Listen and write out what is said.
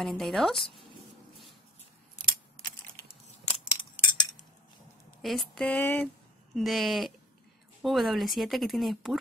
42. Este de W7 que tiene.